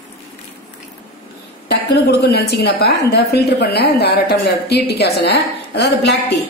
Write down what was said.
டக்குன்னு கொடுக்கணும்னு நினைச்சீங்கன்னாப்பா இந்த ஃபில்டர் பண்ண இந்த அரை டம்ளர் டீ டிகாசனை, அதாவது பிளாக் டீ.